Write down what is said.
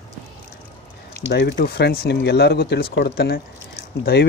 ದಯವಿಟ್ಟು ಫ್ರೆಂಡ್ಸ್, ನಿಮಗೆಲ್ಲರಿಗೂ ತಿಳಿಸ್ಕೊಡ್ತೇನೆ. ದಯವಿಟ್ಟು.